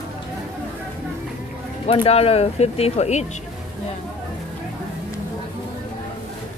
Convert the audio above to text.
$1.50 for each. Yeah.